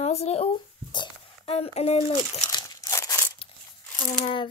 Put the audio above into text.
I was little. And then like I have.